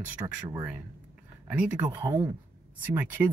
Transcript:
Structure we're in. I need to go home, see my kids.